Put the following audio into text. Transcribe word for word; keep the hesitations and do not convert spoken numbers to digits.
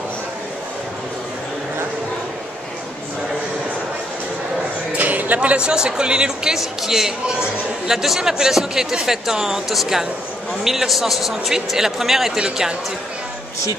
L'appellation, c'est Colline Lucchesi, qui est la deuxième appellation qui a été faite en Toscane, en mille neuf cent soixante-huit, et la première était le Chianti. Si.